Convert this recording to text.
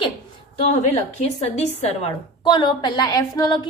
તો હવે લખીએ સદિશ સરવાળો. કોનો? પહેલા એફ નો લખી.